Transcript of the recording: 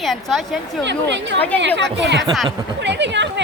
อันซอยเชียนชิวอยู่เขาเขียนคิวการ์ตูนมาสั่น ผู้ใดก็ยอมแม่